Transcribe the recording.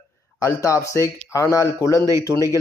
அல்தாப் ஷேக். ஆனால் குழந்தை துணியில்.